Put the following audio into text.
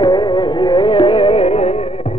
(no speech)